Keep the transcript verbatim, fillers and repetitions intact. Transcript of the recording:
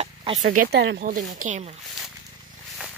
I forget that I'm holding a camera.